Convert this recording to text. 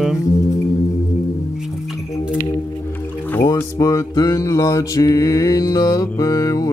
Ospătând la cină pe